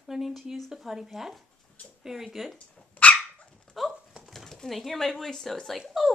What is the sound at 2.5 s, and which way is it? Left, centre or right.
Dog, left.